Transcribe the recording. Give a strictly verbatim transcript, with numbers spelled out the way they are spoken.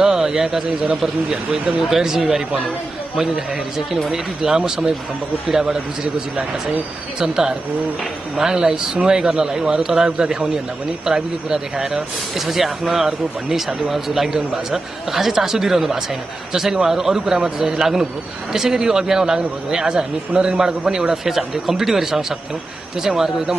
र यहाँका चाहिँ जनप्रतिनिधिहरूको एकदम यो गैर जिम्मेवारीपन हो मैले देखाखेरि चाहिँ, किनभने यति लामो समय भूकम्पको पीडाबाट गुज्रेको जिल्लाका चाहिँ जनताहरूको मागलाई सुनवाई गर्नलाई उहाँहरू तदारुकता देखाउने भन्दा पनि प्राविधिक कुरा देखाएर त्यसपछि आफ्ना अर्को भन्ने हिसाबले उहाँहरू जो लागिरहनु भएको छ र खासै चासो दिइरहनु भएको छैन। जसरी उहाँहरू अरू कुरामा जसरी लाग्नुभयो त्यसै गरी यो अभियानमा लाग्नुभयो भने आज हामी पुनर्निर्माणको पनि एउटा फेज हामीले कम्प्लिट गरिसक्न सक्थ्यौँ। त्यो चाहिँ उहाँहरूको एकदम।